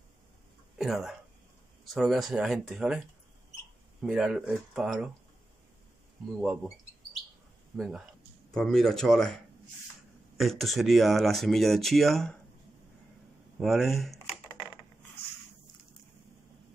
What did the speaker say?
Y nada, solo voy a enseñar a gente, ¿vale? Mirad el pájaro, muy guapo. Venga. Pues mira, chavales, esto sería la semilla de chía, ¿vale?